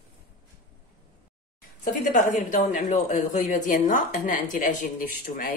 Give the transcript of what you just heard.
صافي دابا غادي نبداو نعملوا الغريبة ديالنا. هنا عندي العجين اللي شفتوا معايا.